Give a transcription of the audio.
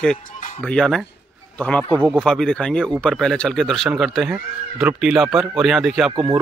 के भैया ने, तो हम आपको वो गुफा भी दिखाएंगे। ऊपर पहले चल के दर्शन करते हैं ध्रुव टीला पर। और यहाँ देखिए आपको मोर।